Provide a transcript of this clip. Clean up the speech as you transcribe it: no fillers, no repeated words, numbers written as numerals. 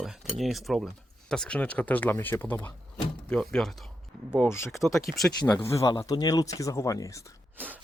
To nie jest problem. Ta skrzyneczka też dla mnie się podoba. Biorę to. Boże, kto taki przecinak wywala? To nieludzkie zachowanie jest.